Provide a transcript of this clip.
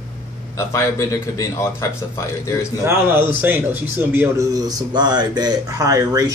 A firebender could bend all types of fire. There is no. I don't know. I was saying though, she shouldn't be able to survive that high ratio.